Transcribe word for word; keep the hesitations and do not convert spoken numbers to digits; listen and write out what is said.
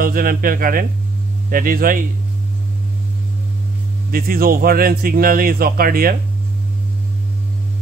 Thousand ampere current. That is why this is overrun signal is occurred here.